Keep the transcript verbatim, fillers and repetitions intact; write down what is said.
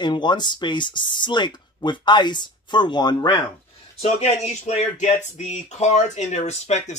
in one space slick with ice for one round. So again, each player gets the cards in their respective